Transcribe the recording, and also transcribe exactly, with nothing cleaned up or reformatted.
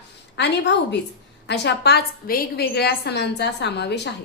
आणि भाऊबीज अशा पाच वेगवेगळ्या सणांचा समावेश आहे.